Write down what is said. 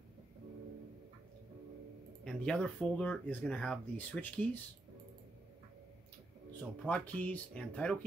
And the other folder is going to have the switch keys. So prod keys and title